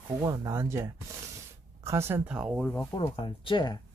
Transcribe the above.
그거는 나 이제 카센터 오일 바꾸러 갈지.